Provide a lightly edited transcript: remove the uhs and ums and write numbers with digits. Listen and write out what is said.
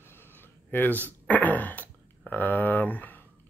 Here's